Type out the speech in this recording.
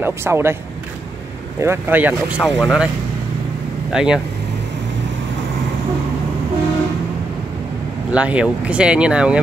Ốc sau đây. Mấy bác coi dàn ốc sau của nó đây. Đây nha. Là hiểu cái xe như nào nghe.